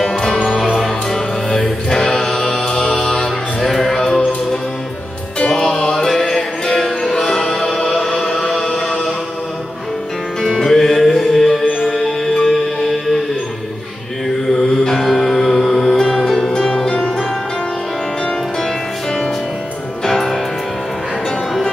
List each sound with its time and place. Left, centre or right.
0.5 s music: centre; by 3.3 s left
3.6 s music: centre
3.9 s music: left
5.5 s music: left
6.0 s music: centre
7.6 s music: centre
8.0 s chant: centre
10.7 s music: centre
14.5 s music: centre
16.3 s music: left
20.1 s music: centre